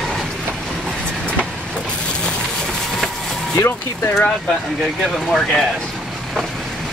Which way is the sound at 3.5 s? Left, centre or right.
Left.